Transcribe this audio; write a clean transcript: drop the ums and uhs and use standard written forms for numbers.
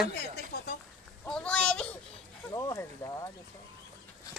Take photo. Oh, heavy. No heavy lah. Just.